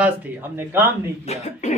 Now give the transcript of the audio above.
थे, हमने काम नहीं किया।